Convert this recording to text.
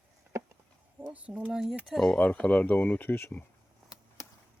Olsun, olan yeter. O arkalarda unutuyorsun.